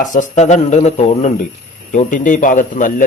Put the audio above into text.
അസ്വസ്ഥത ഉണ്ടെന്ന് തോന്നുന്നുണ്ട്. ചോട്ടിന്റെ ഈ ഭാഗത്ത് നല്ല